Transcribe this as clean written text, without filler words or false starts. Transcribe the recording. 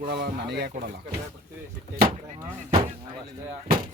ಕೊಡಲ್ಲ, ನನಗೆ ಯಾಕೆ ಕೊಡಲ್ಲ?